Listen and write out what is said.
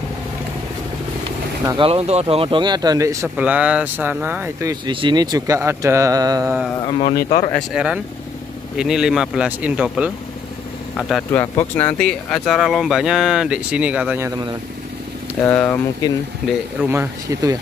Nah, kalau untuk odong-odongnya ada di sebelah sana. Itu di sini juga ada monitor SR-an. Ini 15 in double. Ada dua box. Nanti acara lombanya di sini katanya teman-teman. Mungkin di rumah situ ya.